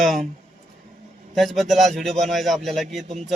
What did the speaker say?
त्याचबद्दल आज व्हिडिओ बनवायचा आपल्याला की तुमचं.